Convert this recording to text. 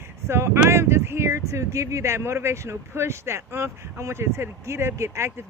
So I am just here to give you that motivational push, that oomph. I want you to get up, get active.